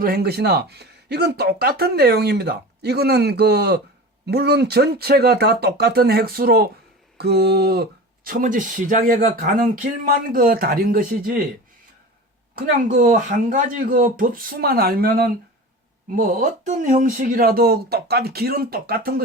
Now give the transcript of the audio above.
한 것이나 이건 똑같은 내용입니다. 이거는 물론 전체가 다 똑같은 획수로 첫 번째 시작해가 가는 길만 다른 것이지 그냥 한 가지 법수만 알면은 뭐 어떤 형식이라도 길은 똑같은.